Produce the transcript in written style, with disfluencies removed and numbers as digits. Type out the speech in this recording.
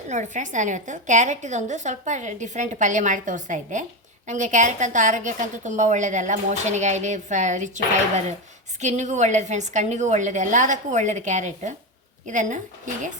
ನೋಡಿ ಫ್ರೆಂಡ್ಸ್, ನಾನಿವತ್ತು ಕ್ಯಾರೆಟಿದೊಂದು ಸ್ವಲ್ಪ ಡಿಫ್ರೆಂಟ್ ಪಲ್ಯ ಮಾಡಿ ತೋರಿಸ್ತಾ ಇದ್ದೆ. ನಮಗೆ ಕ್ಯಾರೆಟ್ ಅಂತೂ ಆರೋಗ್ಯಕ್ಕಂತೂ ತುಂಬ ಒಳ್ಳೆಯದಲ್ಲ. ಮೋಷನಿಗಾಗಲಿ, ರಿಚ್ ಫೈಬರ್, ಸ್ಕಿನ್ನಿಗೂ ಒಳ್ಳೇದು ಫ್ರೆಂಡ್ಸ್, ಕಣ್ಣಿಗೂ ಒಳ್ಳೇದು, ಎಲ್ಲದಕ್ಕೂ ಒಳ್ಳೇದು ಕ್ಯಾರೆಟ್. ಇದನ್ನು ಹೀಗೆ.